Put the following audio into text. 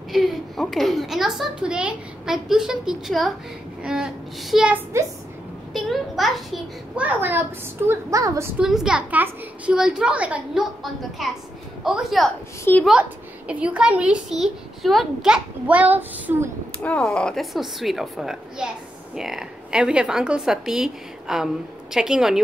Okay. And also today, my tuition teacher, she has this thing where when one of her students get a cast, she will draw like a note on the cast. Over here, she wrote, if you can't really see, she wrote, "Get well soon." Oh, that's so sweet of her. Yes. Yeah. And we have Uncle Sati checking on you.